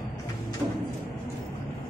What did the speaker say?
(no speech)